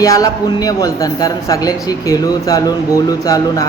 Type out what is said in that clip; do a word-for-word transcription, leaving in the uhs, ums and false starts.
याला पुण्य बोलतात, कारण सगळ्यांशी खेळू चालून, बोलू चालून.